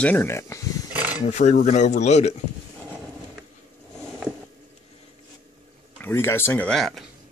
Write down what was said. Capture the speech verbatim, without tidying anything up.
Internet. I'm afraid we're gonna overload it. What do you guys think of that?